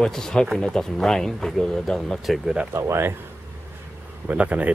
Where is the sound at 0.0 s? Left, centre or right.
Centre.